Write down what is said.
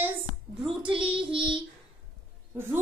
Brutally he